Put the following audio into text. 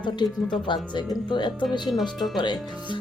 তো ঠিক মতো পাচ্ছে, কিন্তু এত বেশি নষ্ট করে।